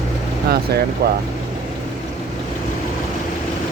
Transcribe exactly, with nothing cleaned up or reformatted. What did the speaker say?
ห้าแสนกว่า